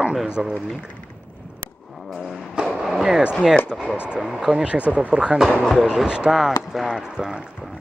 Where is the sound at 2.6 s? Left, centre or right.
Centre.